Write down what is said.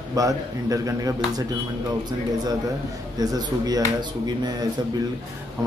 बाद इंटर करने का बिल सेटलमेंट का ऑप्शन कैसा आता है। जैसे स्विगी आया, स्विगी में ऐसा बिल।